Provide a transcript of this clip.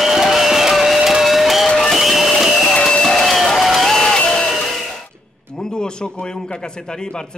Mundu osoko ehunka kazetari.